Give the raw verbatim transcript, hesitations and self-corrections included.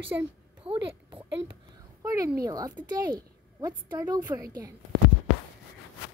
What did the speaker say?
Important, important meal of the day. Let's start over again.